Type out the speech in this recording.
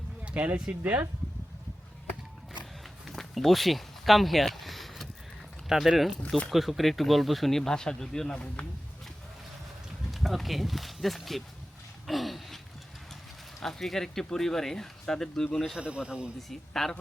Can I sit there? বসি, come here. তাদের দুঃখ সুখের একটু গল্প শুনি, ভাষা যদিও না বুঝি। Okay, just keep. আফ্রিকার একটি পরিবারে তাদের দুই বোনের সাথে কথা বলতেছি। তার।